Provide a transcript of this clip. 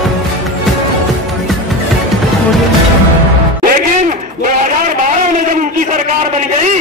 लेकिन 2012 में जब उनकी सरकार बन गई।